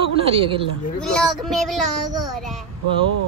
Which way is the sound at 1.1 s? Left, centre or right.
Centre.